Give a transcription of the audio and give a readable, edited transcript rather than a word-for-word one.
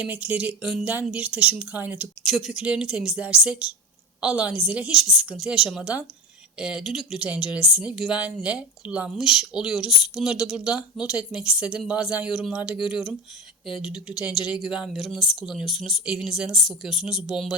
Yemekleri önden bir taşım kaynatıp köpüklerini temizlersek Allah'ın izniyle hiçbir sıkıntı yaşamadan düdüklü tenceresini güvenle kullanmış oluyoruz. Bunları da burada not etmek istedim. Bazen yorumlarda görüyorum. Düdüklü tencereye güvenmiyorum. Nasıl kullanıyorsunuz? Evinize nasıl sokuyorsunuz? Bomba.